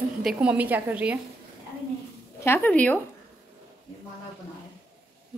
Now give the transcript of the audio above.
देखो मम्मी क्या कर रही है, क्या कर रही हो? ये माला बना रहे।